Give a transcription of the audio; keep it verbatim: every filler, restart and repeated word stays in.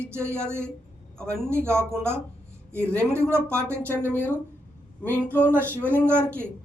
ఇది చెయ్యి, అది అవన్నీ కాకుండా ఈ రెమెడీ కూడా పాటించండి. మీరు మీ ఇంట్లో ఉన్న శివలింగానికి.